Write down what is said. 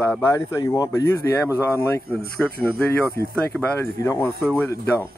Buy anything you want, but use the Amazon link in the description of the video if you think about it. If you don't want to fool with it, don't.